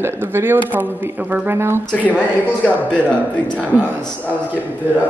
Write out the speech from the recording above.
The video would probably be over by now. It's okay, my ankles got bit up big time. I was getting bit up.